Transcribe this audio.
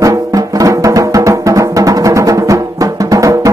(no speech)